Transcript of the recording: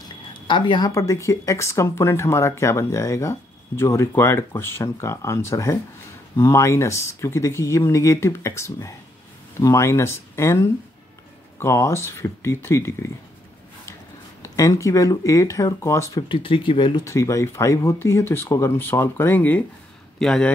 अब यहाँ पर देखिए x component हमारा क्या बन जाएगा, जो रिक्वायर्ड क्वेश्चन का आंसर है, माइनस, क्योंकि देखिए ये निगेटिव x में है, minus n cos 53 degree. तो n की वैल्यू 8 है और cos 53 की वैल्यू 3/5 होती है, तो इसको अगर हम सॉल्व करेंगे तो आ जाएगा।